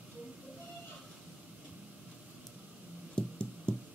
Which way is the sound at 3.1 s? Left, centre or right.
Centre.